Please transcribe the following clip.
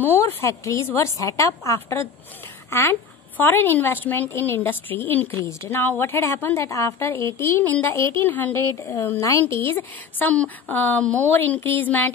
More factories were set up after and foreign investment in industry increased. Now what had happened that after in the 1890s, some more increasement.